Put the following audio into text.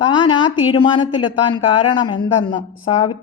താൻ ആ തീരുമാനത്തിലെത്താൻ കാരണമെന്തെന്ന്.